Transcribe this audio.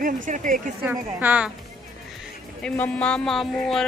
हम सिर्फ एक हिस्से में गए। हाँ, मम्मा, मामू और।